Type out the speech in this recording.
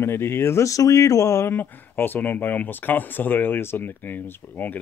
Here, the Sweet One, also known by almost countless other aliases and nicknames, but we won't get